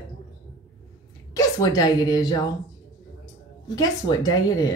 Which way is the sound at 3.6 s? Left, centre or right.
Centre.